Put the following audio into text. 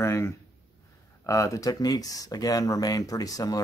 The techniques, again, remain pretty similar.